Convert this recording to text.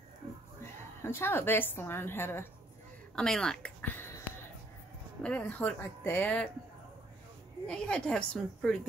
I'm trying my best to learn how to, I mean, like, maybe I can hold it like that. You know, you had to have some pretty